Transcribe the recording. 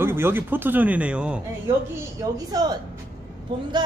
여기 포토존이네요. 네, 여기서 봄과.